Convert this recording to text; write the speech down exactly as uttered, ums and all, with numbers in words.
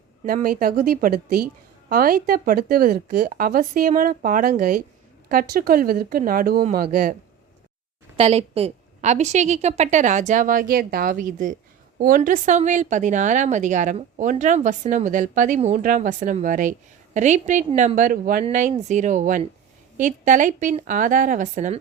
நம்மை தகுதிப்படுத்தி ஆயத்தப்படுத்துவதற்கு அவசியமான பாடங்களை கற்றுக்கொள்வதற்கு நாடுவோமாக. தலைப்பு: அபிஷேகிக்கப்பட்ட ராஜாவாகிய தாவீது. ஒன்று சாமுவேல் பதினாறாம் அதிகாரம் ஒன்றாம் வசனம் முதல் பதிமூன்றாம் வசனம் வரை. Reprint number one nine zero one. இத்தலைப்பின் ஆதார வசனம்.